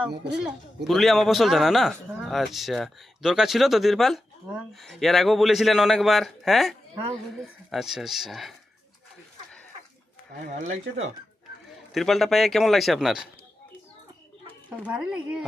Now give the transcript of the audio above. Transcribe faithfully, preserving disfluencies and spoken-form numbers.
পুরুলিয়া মফস্বল থানা না? আচ্ছা, দরকার ছিল তো তিরপাল? এর আগেও বলেছিলেন অনেকবার। হ্যাঁ, আচ্ছা আচ্ছা। ভালো লাগছে তো? তিরপালটা পাইয়ে কেমন লাগছে আপনার? ভালো লাগে।